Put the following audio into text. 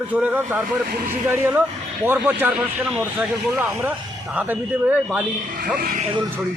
চলে গেল। তারপরে পুলিশি গাড়ি এলো, পরপর 4-5খানা মোটর সাইকেল করলো। আমরা হাতে পিঠে বেয়ে বালি সব এগুলো ছড়িয়ে।